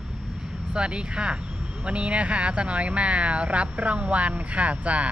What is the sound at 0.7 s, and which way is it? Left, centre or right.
Speech, centre.